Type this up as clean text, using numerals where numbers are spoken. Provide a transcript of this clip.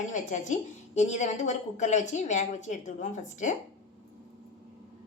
பண்ணி வச்சாச்சு. இனி இதை வந்து ஒரு குக்கரில் வச்சு வேக வச்சு எடுத்து விடுவோம் ஃபஸ்ட்டு.